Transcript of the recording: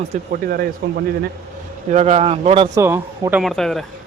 Slip ಕೊಟ್ಟಿದ್ದಾರೆ, ಇಸ್ಕೊಂಡು ಬಂದಿದ್ದೀನಿ. ಇವಾಗ ಲೋಡರ್ಸು ಊಟ ಮಾಡ್ತಾಯಿದ್ದಾರೆ.